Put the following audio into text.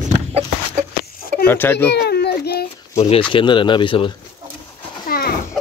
हट साइड पे। मुर्गे इसके अंदर है ना अभी सब। हाँ।